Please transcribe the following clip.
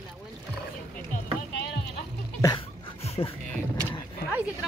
Ay, se.